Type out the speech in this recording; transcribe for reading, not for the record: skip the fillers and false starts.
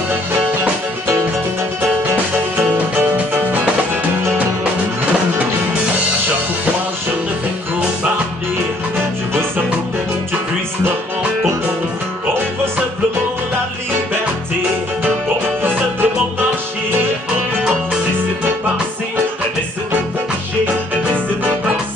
À chaque fois, je ne fais que parler. Je veux simplement que tu puisses vraiment comprendre. On veut simplement la liberté. On veut simplement marcher. Laissez-nous passer, laissez-nous bouger, laissez-nous passer.